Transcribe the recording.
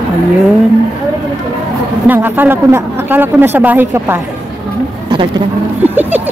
Ayun. Nang akala ko na sa bahay ka pa. Tagal ka na.